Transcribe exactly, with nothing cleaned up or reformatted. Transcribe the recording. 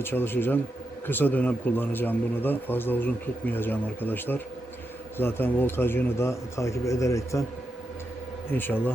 Çalışacağım. Kısa dönem kullanacağım bunu da. Fazla uzun tutmayacağım arkadaşlar. Zaten voltajını da takip ederekten inşallah.